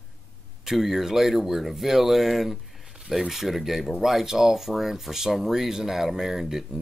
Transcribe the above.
2 years later, we're the villain. They should have gave a rights offering. For some reason, Adam Aron didn't.